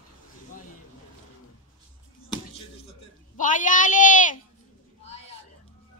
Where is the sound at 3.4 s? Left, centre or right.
Left.